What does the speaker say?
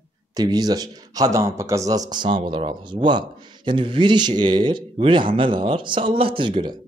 Тийизвач, гьадан пака заз хъсанвалрай лугьуз. Ва, яни вири шейэр, вири амалар са Аллагьдиз гуьре.